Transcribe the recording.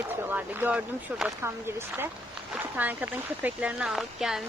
Getiriyorlardı. Gördüm şurada tam girişte. İki tane kadın köpeklerini alıp gelmiş.